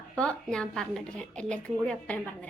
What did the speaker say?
അപ്പോൾ ഞാൻ പറഞ്ഞിട്ട് എല്ലാവർക്കും കൂടി ഒപ്പരം പറഞ്ഞുതരാം.